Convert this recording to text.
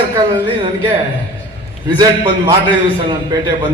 ಸರ್ಕಲ್ನಲ್ಲಿ ನನಗೆ ರಿಸಲ್ಟ್ ಬಂದು ಮಾರನೇ ದಿವಸ ನಾನು ಪೇಟೆ ಬಂದು.